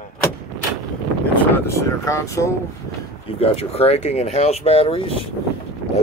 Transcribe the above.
Inside the center console, you've got your cranking and house batteries. No